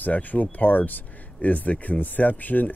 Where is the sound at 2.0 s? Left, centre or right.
Left.